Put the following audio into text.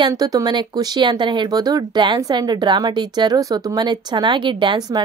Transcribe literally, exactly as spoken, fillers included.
ಅಂತೂ ತುಂಬಾನೇ ಖುಷಿ ಅಂತಾನೆ ಹೇಳ್ಬೋದು. Dance and drama teacher, so ತುಂಬಾನೇ ಚೆನ್ನಾಗಿ ಡ್ಯಾನ್ಸ್.